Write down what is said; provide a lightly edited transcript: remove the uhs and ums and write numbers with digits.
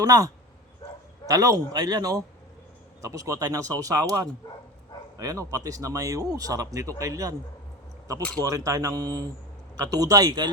Na. Talong, ayan oh. Tapos kuha tayo ng sausawan. Ayan oh, patis na may, oh, sarap nito kailan. Tapos kuha rin tayo ng katuday, kailan.